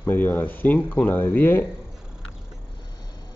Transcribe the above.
Medio una de 5, una de 10.